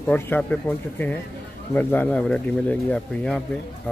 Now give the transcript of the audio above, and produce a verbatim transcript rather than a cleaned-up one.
और शॉप पे पहुंच चुके हैं, मर्दाना वैरायटी मिलेगी आपको यहाँ पे।